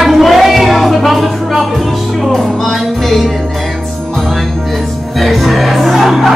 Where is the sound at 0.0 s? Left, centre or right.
Centre.